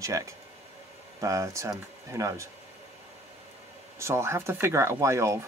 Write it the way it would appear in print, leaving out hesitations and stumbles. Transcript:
Check, but who knows. So I'll have to figure out a way of